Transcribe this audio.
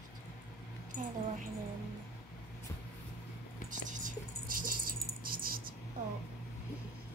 هذا واحد.